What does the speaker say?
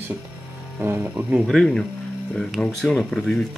Одну гривню на аукціонах продають.